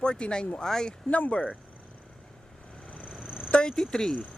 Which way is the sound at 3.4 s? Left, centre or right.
Centre.